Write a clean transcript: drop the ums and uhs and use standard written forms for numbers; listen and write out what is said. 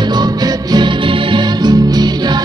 Lo que tienes y ya.